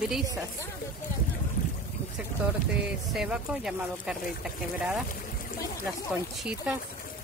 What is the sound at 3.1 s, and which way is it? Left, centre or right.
Speech, centre.